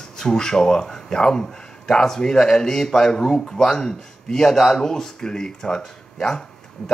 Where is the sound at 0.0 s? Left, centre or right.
Centre.